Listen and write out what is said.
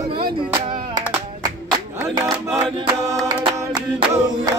Kana mandidana ndinouya.